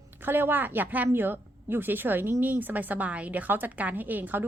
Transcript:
เขาเรียกว่าอย่าแพร่มเยอะ อยู่เฉยๆ นิ่งๆ สบายๆ เดี๋ยวเขาจัดการให้เองเขาดู